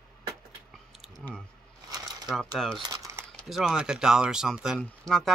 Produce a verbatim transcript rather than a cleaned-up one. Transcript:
Mm, drop those. These are only like a dollar something. Not that.